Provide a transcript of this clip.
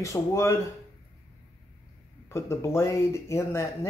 Piece of wood, put the blade in that